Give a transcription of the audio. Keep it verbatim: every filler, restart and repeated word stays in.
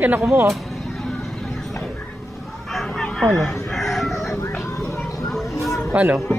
Ka na kumuha. Ano? Ano?